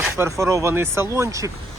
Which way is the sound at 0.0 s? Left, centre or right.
Centre.